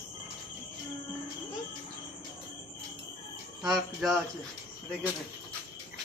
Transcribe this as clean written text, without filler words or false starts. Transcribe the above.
থাক, যা আছে রেখে দে।